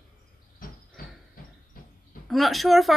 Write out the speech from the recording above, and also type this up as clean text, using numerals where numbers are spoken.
I'm not sure if I